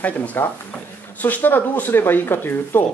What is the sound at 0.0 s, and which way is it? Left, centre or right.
Speech, left.